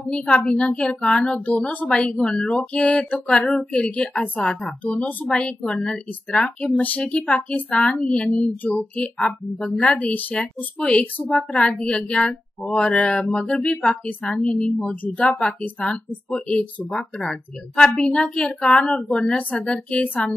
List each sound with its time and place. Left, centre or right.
0.1 s a woman's voice: centre